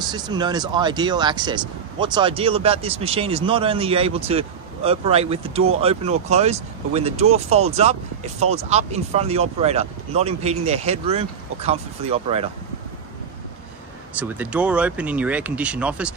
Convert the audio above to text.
System known as Ideal Access. What's ideal about this machine is not only are you able to operate with the door open or closed, but when the door folds up, it folds up in front of the operator, not impeding their headroom or comfort for the operator. So with the door open in your air-conditioned office,